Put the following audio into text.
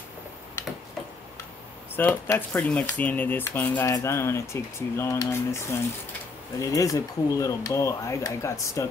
So that's pretty much the end of this one, guys. I don't want to take too long on this one, but it is a cool little bow. I got stuck.